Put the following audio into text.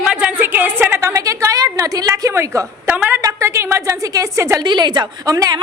Emergency case છે ને તમે કે કઈ જ નથી, લાખી મૂક્યો. તમારા ડૉક્ટર કે ઇમરજન્સી કેસ છે, જલ્દી લઈ જાઓ. અમને.